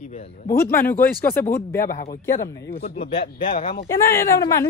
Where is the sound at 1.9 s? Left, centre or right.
Left.